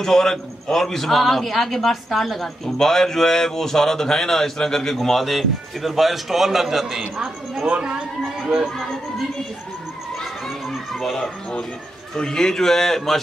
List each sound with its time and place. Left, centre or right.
0.0 s a man's voice: centre
7.6 s speech: right
10.9 s a man's voice: centre